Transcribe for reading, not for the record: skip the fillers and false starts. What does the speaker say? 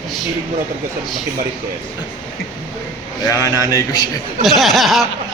Hilig mo raw talaga sa makimarites. Kaya nga nanay ko siya.